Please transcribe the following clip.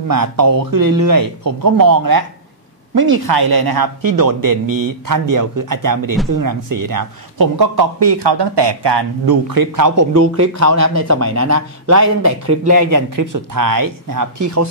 มาโตขึ้นเรื่อยๆ ผมก็มองและ ไม่มีใครเลยนะครับ ที่โดดเด่นมีท่านเดียวคืออาจารย์บัณฑิต อึ้งรังษีนะครับ ผมก็ก๊อปปี้เขาตั้งแต่การดูคลิปเขาผมดูคลิปเขานะครับในสมัยนั้นนะไล่ตั้งแต่คลิปแรกยันคลิปสุดท้ายนะครับที่เขา